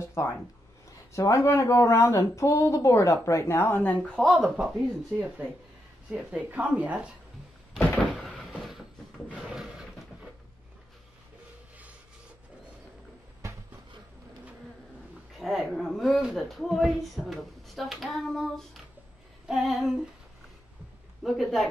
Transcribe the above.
Fine. So I'm going to go around and pull the board up right now and then call the puppies and see if they come yet. Okay, we're going to move the toys, some of the stuffed animals, and look at that.